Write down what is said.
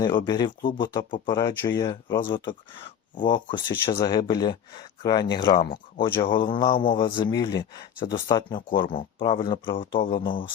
Обігрів клубу та попереджує розвиток вогкості чи загибелі крайніх рамок. Отже, головна умова зимівлі – це достатньо корму, правильно приготовленого.